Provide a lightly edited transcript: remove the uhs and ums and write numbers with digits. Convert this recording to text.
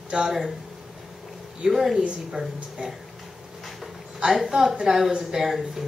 Daughter, you are an easy burden to bear. I thought that I was a barren.